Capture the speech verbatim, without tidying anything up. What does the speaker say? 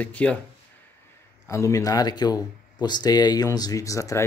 Aqui, ó, a luminária que eu postei aí uns vídeos atrás.